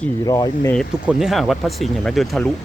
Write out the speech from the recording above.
กี่ร้อยเมตร ทุกคนนี่ฮะวัดพระสิงห์เห็นไหมเดินทะลุ